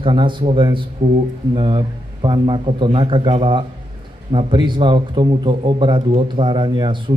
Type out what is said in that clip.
Na Slovensku, pán Makoto Nakagawa, ma prizval k tomuto obradu otvárania.